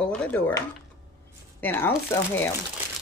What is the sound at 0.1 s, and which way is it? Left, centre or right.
Speech, centre.